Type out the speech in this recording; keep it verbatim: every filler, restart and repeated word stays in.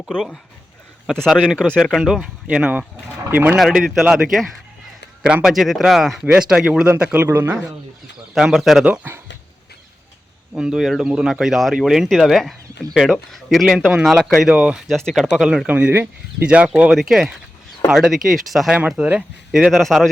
ಯುವಕರು ಮತ್ತು ಸಾರ್ವಜನಿಕರು ಸೇರ್ಕೊಂಡು ಏನು ಈ ಮಣ್ಣು ಹರಡಿದಿತ್ತಲ್ಲ, ಅದಕ್ಕೆ ಗ್ರಾಮ ಪಂಚಾಯತ್ ಹತ್ರ ವೇಸ್ಟಾಗಿ ಉಳಿದಂಥ ಕಲ್ಲುಗಳನ್ನ ತಗೊಂಬರ್ತಾ ಇರೋದು. ಒಂದು, ಎರಡು, ಮೂರು, ನಾಲ್ಕು, ಐದು, ಆರು, ಏಳು, ಎಂಟಿದ್ದಾವೆ. ಪೇಡು ಇರಲಿ ಅಂತ ಒಂದು ನಾಲ್ಕೈದು ಜಾಸ್ತಿ ಕಡಪ ಕಲ್ಲು ಇಟ್ಕೊಂಡಿದ್ದೀವಿ. ಈ ಜಾಗಕ್ಕೆ ಹೋಗೋದಕ್ಕೆ, ಹರಡೋದಕ್ಕೆ ಇಷ್ಟು ಸಹಾಯ ಮಾಡ್ತಿದ್ದಾರೆ. ಇದೇ ಥರ ಸಾರ್ವಜನಿಕ.